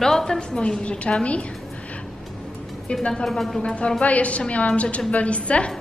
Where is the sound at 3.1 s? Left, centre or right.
Centre.